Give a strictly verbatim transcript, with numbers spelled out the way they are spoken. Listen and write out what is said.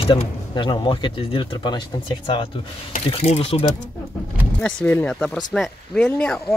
Ten, nežinau, mokytis, dirbt ir panašiai, ten siekt savo tų tikslų visų, bet mes Vilniuje, ta prasme, Vilniuje, o.